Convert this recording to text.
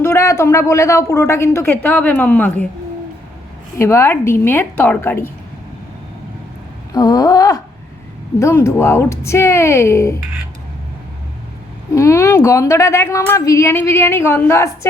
বন্ধুরা তোমরা বলে দাও, পুরোটা কিন্তু খেতে হবে মাম্মাকে। এবার ডিমের তরকারি। ও একদম ধোয়া উঠছে। গন্ধটা দেখ মামা, বিরিয়ানি বিরিয়ানি গন্ধ আসছে।